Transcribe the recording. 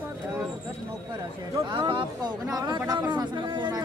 नौकर है। आप कहोगे ना, आपको बड़ा प्रशासन का फोन।